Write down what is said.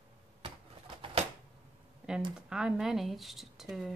And I managed to